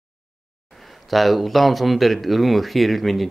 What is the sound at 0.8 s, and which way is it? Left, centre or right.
Speech, centre.